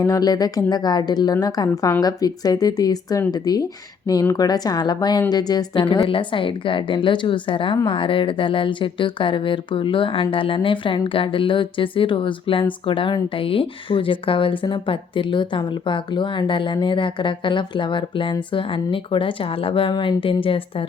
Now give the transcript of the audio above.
లేదా కింద గార్డెన్లోనో కన్ఫామ్గా పిక్స్ అయితే తీస్తుంటది. నేను కూడా చాలా బాగా ఎంజాయ్ చేస్తాను. ఇలా సైడ్ గార్డెన్లో చూసారా, మారేడు దళాల చెట్టు, కరివేరు పూలు అండ్ అలానే ఫ్రంట్ గార్డెన్లో వచ్చేసి రోజ్ ప్లాంట్స్ కూడా ఉంటాయి. పూజకు కావాల్సిన పత్తిళ్ళు, తమలపాకులు అండ్ అలానే రకరకాల ఫ్లవర్ ప్లాంట్స్ అన్నీ కూడా చాలా బాగా మెయింటైన్ చేస్తారు.